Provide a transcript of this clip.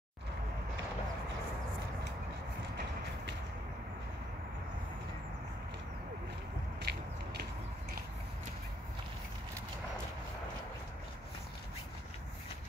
(no speech)